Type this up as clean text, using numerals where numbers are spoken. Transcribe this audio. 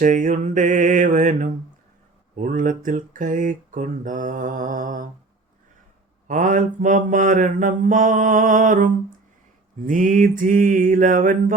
രക്ഷയുണ്ടേവനും ഉള്ളത്തിൽ കൈക്കൊണ്ട. ആത്മമരണം മാറും, നീതിയിലവൻ.